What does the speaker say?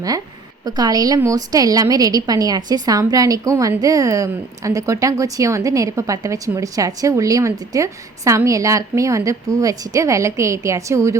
இப்போ காலையில் மோஸ்ட்டாக எல்லாமே ரெடி பண்ணியாச்சு. சாம்பிராணிக்கும் வந்து அந்த கொட்டாங்குச்சியும் வந்து நெருப்பை பற்ற வச்சு முடிச்சாச்சு. உள்ளேயும் வந்துட்டு சாமி எல்லாருக்குமே வந்து பூ வச்சுட்டு விளக்கு ஏற்றியாச்சு. ஊது.